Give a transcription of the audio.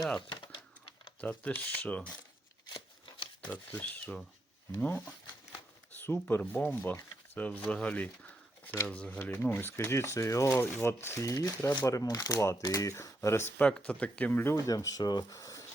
Та ти що? Та ти що? Ну, супер бомба. Це взагалі. Це взагалі. Ну і скажіть, що його, от її треба ремонтувати. І респект таким людям, що.